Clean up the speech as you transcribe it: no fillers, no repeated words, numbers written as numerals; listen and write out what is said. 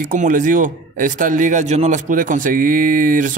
Y como les digo, estas ligas yo no las pude conseguir.